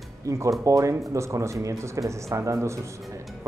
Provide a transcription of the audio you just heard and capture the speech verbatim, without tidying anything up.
Incorporen los conocimientos que les están dando sus eh,